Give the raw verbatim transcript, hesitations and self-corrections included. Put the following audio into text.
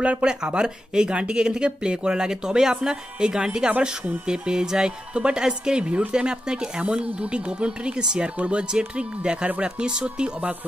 খোলার পরে আবার এই গানটিকে এখান থেকে প্লে করা লাগে, তবেই আপনার এই গানটিকে আবার শুনতে পেয়ে যায়। তো বাট আজকের এই ভিডিওতে আমি আপনাকে এমন দুটি গোপন ট্রিক শেয়ার করব, যে ট্রিক দেখার পরে আপনি সত্যি অবাক।